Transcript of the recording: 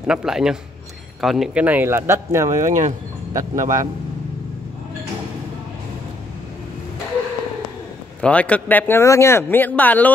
Nắp lại nha. Còn những cái này là đất nha mấy bác nha, đất nó bám. Rồi cực đẹp nha mấy bác nha, miễn bàn luôn.